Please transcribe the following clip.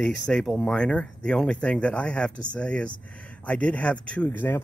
The Sabal minor. The only thing that I have to say is I did have two examples.